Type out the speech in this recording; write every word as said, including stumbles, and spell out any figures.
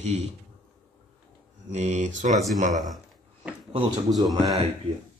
Hii ni swala zima la kwanza uchaguzi wa mayai pia.